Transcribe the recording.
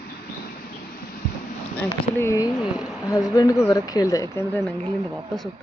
Actually ಹಸ್ಬೆಂಡ್ಗೂ ಬರೋಕ್ಕೆ ಹೇಳಿದೆ, ಯಾಕೆಂದರೆ ನಂಗೆ ಇಲ್ಲಿಂದ ವಾಪಸ್ ಹೋಗ್ತಾ.